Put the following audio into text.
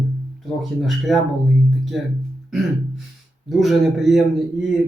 Трохи нашкрябало і таке дуже неприємне. І